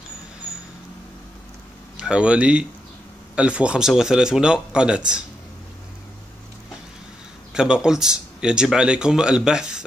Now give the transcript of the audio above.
حوالي 1035 قناة. كما قلت يجب عليكم البحث.